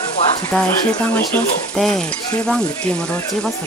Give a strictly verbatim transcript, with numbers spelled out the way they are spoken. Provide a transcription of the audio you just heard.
두 달 실방을 쉬었을 때 실방 느낌으로 찍었었.